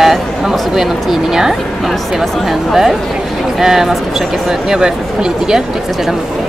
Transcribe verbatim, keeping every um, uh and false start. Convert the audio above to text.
Man måste gå igenom tidningar, man måste se vad som händer. Man ska försöka få, nu jobbar jag för politiker, riksdagsledamot.